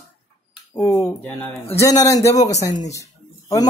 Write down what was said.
ओ Jainarayan देवोके sign नहि छै। ओहिमे।